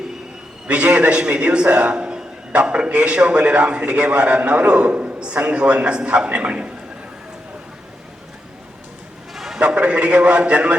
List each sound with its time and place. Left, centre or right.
0.7 s a man's voice: right
9.3 s a sound: centre
9.6 s a man's voice: right